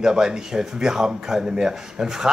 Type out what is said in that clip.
Dabei nicht helfen, wir haben keine mehr. Dann